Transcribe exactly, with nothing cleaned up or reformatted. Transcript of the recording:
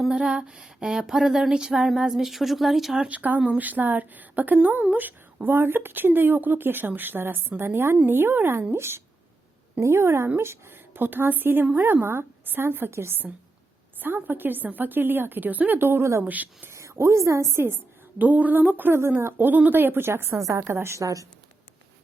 Onlara e, paralarını hiç vermezmiş. Çocuklar hiç harçlık almamışlar. Bakın ne olmuş? Varlık içinde yokluk yaşamışlar aslında. Yani neyi öğrenmiş? Neyi öğrenmiş? Potansiyelin var ama sen fakirsin. Sen fakirsin, fakirliği hak ediyorsun ve doğrulamış. O yüzden siz doğrulama kuralını olumlu da yapacaksınız arkadaşlar.